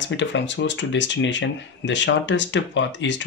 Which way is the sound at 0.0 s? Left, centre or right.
Left.